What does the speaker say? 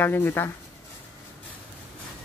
Cho người ta.